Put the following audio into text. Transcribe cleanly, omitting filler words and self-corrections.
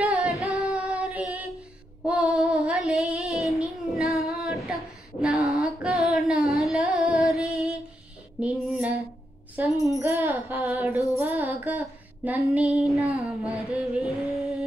ಓ ಅಲೆ ನಿನ್ನಾಟ ನಾ ಕಾಣಲಾರೆ, ನಿನ್ನ ಸಂಗ ಹಾಡುವಾಗ ನನ್ನೇ ನಾ ಮರುವೆ.